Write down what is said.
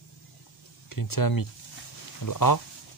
كينتمي ل A.